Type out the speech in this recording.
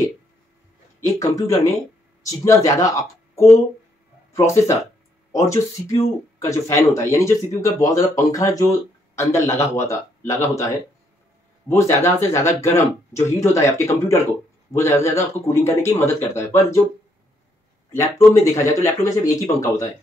एक कंप्यूटर में जितना ज़्यादा आपको प्रोसेसर और जो सीपीयू का जो फैन होता है, यानी जो सीपीयू का बहुत ज़्यादा पंखा जो अंदर लगा होता है, वो ज़्यादा से ज़्यादा गर्म जो हीट होता है आपके कंप्यूटर को, वो ज़्यादा से ज़्यादा आपको कूलिंग करने की मदद करता है। पर जो लैपटॉप में देखा जाए तो लैपटॉप में सिर्फ एक ही पंखा होता है।